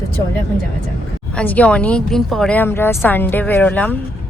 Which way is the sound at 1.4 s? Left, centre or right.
Centre.